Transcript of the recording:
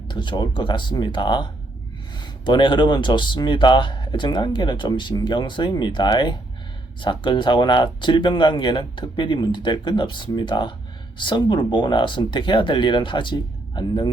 더 좋을 것 같습니다. 돈의 흐름은 좋습니다. 애정관계는 좀 신경 쓰입니다. 사건, 사고나 질병관계는 특별히 문제될 건 없습니다. 승부를 보거나 선택해야 될 일은 하지 않는